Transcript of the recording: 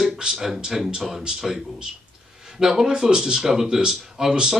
6 and 10 times tables. Now, when I first discovered this, I was so